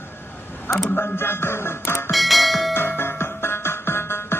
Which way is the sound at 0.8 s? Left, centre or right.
Left.